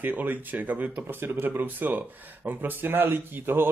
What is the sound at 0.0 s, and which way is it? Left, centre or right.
Speech, right.